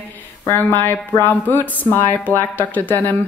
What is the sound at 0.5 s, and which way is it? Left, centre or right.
A woman's voice, left.